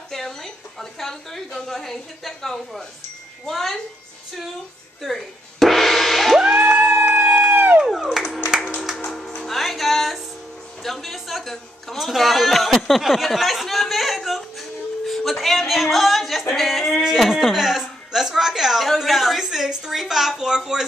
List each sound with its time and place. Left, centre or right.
0.1 s a woman's voice: centre
5.0 s music: centre
6.4 s music: centre
7.5 s a sound: right
7.8 s clapping: centre
8.9 s music: centre
9.4 s music: centre
10.8 s a woman's voice: centre